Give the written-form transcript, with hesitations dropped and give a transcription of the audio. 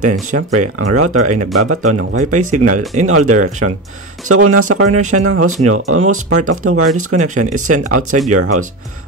Siyempre, ang router ay nagbabato ng Wi-Fi signal in all direction. So kung nasa corner siya ng house nyo, almost part of the wireless connection is sent outside your house.